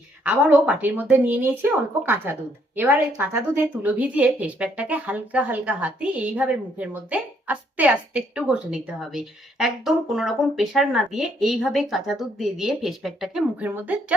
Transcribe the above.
আবারও বাটির মধ্যে নিয়ে নিয়েছি অল্প কাঁচা দুধ। এবার এই কাঁচা দুধে তুলো ভিজিয়ে ফেস প্যাকটাকে হালকা হালকা হাতে এইভাবে মুখের মধ্যে আস্তে আস্তে একটু ঘষে নিতে হবে। একদম কোনো রকম প্রেশার না দিয়ে এইভাবে কাঁচা দুধ দিয়ে দিয়ে ফেস প্যাকটাকে মুখের মধ্যে।